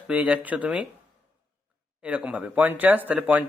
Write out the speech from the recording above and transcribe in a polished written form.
পেয়ে যাচ্ছ তুমি এরকমভাবে 50, তাহলে 50।